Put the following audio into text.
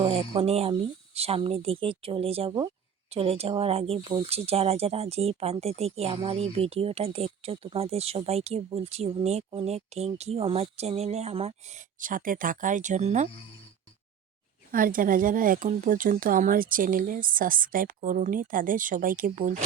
এখনই আমি সামনের দিকে চলে যাব। চলে যাওয়ার আগে বলছি, যারা যারা যেই প্রান্তে থেকে আমার এই ভিডিওটা দেখছো, তোমাদের সবাইকে বলছি অনেক অনেক thank you আমার চ্যানেলে আমার সাথে থাকার জন্য। আর যারা যারা এখন পর্যন্ত আমার চ্যানেলে সাবস্ক্রাইব করোনি, তাদের সবাইকে বলছি।